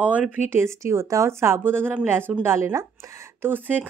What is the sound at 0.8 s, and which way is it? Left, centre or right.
Speech, right.